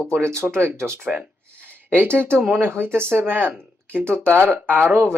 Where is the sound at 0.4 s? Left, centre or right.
Right.